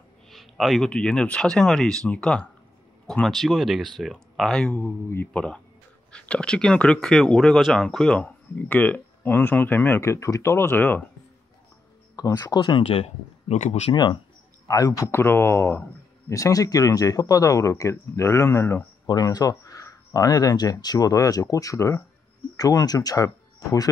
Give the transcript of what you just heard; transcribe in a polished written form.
아, 이것도 얘네도 사생활이 있으니까 그만 찍어야 되겠어요. 아유, 이뻐라. 짝짓기는 그렇게 오래 가지 않고요. 이게 어느 정도 되면 이렇게 둘이 떨어져요. 그럼 수컷은 이제 이렇게 보시면 아유 부끄러워. 생식기를 이제 혓바닥으로 이렇게 낼름낼름 거리면서 안에다 이제 집어 넣어야죠, 고추를. 저거는 좀 잘 보세요.